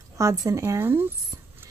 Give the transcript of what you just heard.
Odds and ends.